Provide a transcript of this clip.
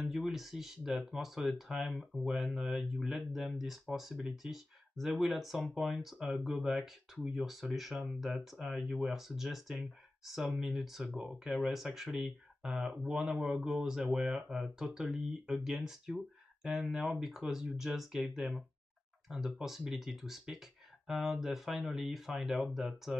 And you will see that most of the time when you let them this possibility, they will at some point go back to your solution that you were suggesting some minutes ago. Okay, whereas actually 1 hour ago they were totally against you, and now because you just gave them the possibility to speak, they finally find out that